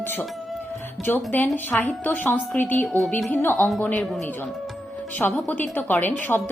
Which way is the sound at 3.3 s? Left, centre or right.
Left.